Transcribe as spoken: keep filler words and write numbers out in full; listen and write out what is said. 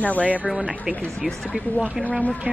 In L A, everyone I think is used to people walking around with cameras.